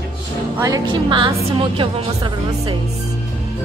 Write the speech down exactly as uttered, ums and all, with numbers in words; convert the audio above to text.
Olha que máximo que eu vou mostrar pra vocês.